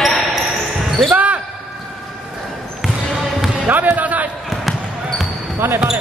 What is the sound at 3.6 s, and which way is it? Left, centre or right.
Music, right.